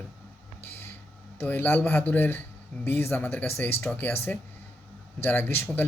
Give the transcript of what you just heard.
তো এই লাল বাহাদুরের বীজ আমাদের কাছে স্টকে আছে। যারা গ্রীষ্মকালীন।